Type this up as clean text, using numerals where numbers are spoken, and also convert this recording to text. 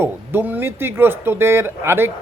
দুর্নীতিগ্রস্তদের আরেক।